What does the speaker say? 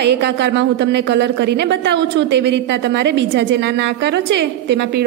એક આકારમાં હું તમને કલર કરીને બતાવું છું, તેવી રીતના તમારે બીજા જે નાના આકારો છે તેમાં પીળો.